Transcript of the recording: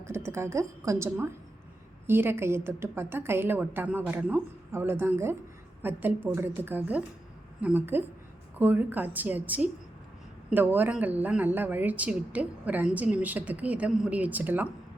பார்க்குறதுக்காக கொஞ்சமாக ஈர கையை தொட்டு பார்த்தா கையில் ஒட்டாமல் வரணும். அவ்வளோதாங்க. வத்தல் போடுறதுக்காக நமக்கு கூழ் காய்ச்சியாச்சு. இந்த ஓரங்கள்லாம் நல்லா வழித்து விட்டு ஒரு 5 நிமிஷத்துக்கு இதை மூடி வச்சிடலாம்.